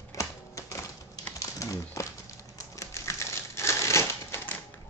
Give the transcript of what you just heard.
Yes.